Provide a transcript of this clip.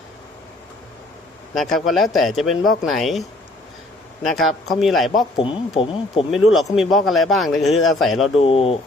นะครับก็แล้วแต่จะเป็นบล็อกไหน นะครับเขามีหลายบล็อกผมไม่รู้หรอกเขามีบล็อกอะไรบ้างแต่คืออาศัยเราดู